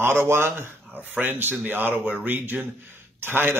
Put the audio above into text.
Ottawa, our friends in the Ottawa region, Tina.